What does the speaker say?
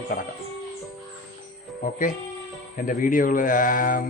കടക്കാം. ഓക്കെ, എന്റെ വീഡിയോകൾ.